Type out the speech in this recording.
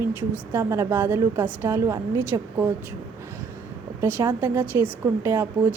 చూస్తా మన బాధలు కష్టాలు అన్నీ చెప్పుకోవచ్చు. ప్రశాంతంగా చేసుకుంటే ఆ పూజ.